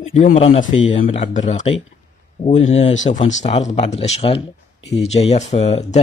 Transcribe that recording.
اليوم رانا في ملعب براقي وسوف نستعرض بعض الأشغال اللي جاية في.